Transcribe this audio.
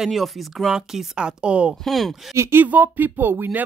Any of his grandkids at all. The evil people will never.